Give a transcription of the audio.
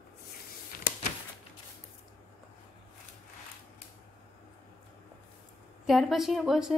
ત્યાર પછીનો ક્વેશ્ચન.